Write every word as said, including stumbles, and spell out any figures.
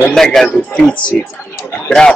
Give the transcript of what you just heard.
Collega Uffizi, entrato.